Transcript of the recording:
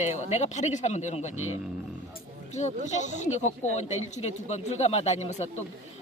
내가 바르게 살면 되는 거지. 그래서 꾸준히 걷고 이제 일주일에 두 번 불가마 다니면서 또.